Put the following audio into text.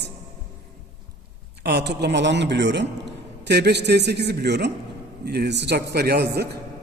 A toplam alanını biliyorum. T5, T8'i biliyorum. Sıcaklıklar yazdık.